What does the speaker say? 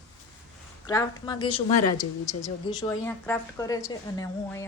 ક્રાફ્ટમાં ગીશુ મારા જેવી છે. જો ગીશુ અહીંયા ક્રાફ્ટ કરે છે અને હું અહીંયા.